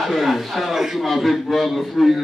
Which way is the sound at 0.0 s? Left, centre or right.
Centre.